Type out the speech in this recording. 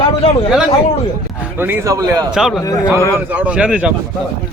நீங்க சாப்பிடலையா? சாப்பிடலாம், சேர்ந்து சாப்பிடலாம்.